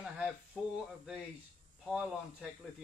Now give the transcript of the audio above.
I have 4 of these Pylontech lithium